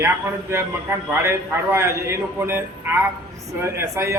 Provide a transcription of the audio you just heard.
જ્યાં પણ મકાન ભાડે ફાળવાયા છે એ લોકોને આ એસઆઈઆર.